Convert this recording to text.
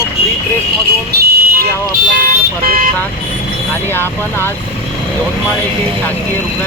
Free प्रेसमधून मी आहो आपला मित्र परवेज खान आणि आपण आज यवतमाळ येथे शासकीय रुग्णालय.